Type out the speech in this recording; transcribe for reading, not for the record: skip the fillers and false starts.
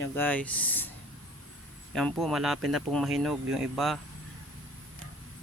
Guys. Yan po, malapit na pong mahinog yung iba.